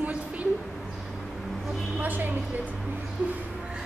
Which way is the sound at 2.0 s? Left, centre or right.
Right.